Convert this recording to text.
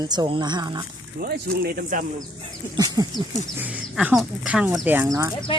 สูงนะเฮาเนาะ โอ้ย สูงในต่ำๆ เอาข้างมดแดงเนาะ ไป